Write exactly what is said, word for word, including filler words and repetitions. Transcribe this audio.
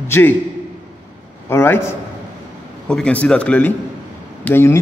J. All right, hope you can see that clearly. Then you need